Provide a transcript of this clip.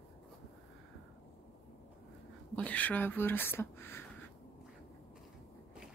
Большая выросла.